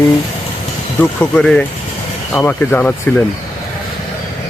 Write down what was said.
দুঃখ করে আমাকে জানাচ্ছিলেন।